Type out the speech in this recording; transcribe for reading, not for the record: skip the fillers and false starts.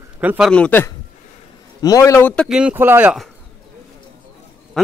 Kan farnu te mawi lo takin khawlaiah.